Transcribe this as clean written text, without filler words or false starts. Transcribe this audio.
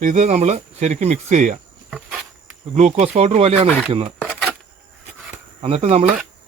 ഇത് നമ്മൾ ശരിക്കും മിക്സ് ചെയ്യുക. ഗ്ലൂക്കോസ് പൗഡർ പോലെയാണ് ഇരിക്കുന്നത്. എന്നിട്ട് നമ്മൾ